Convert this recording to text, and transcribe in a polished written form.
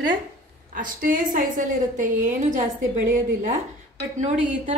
ಅಷ್ಟೇ ಸೈಜಲ್ಲಿ ಇರುತ್ತೆ, ಏನು ಜಾಸ್ತಿ ಬೆಳೆಯೋದಿಲ್ಲ. ಬಟ್ ನೋಡಿ ಈ ಥರ.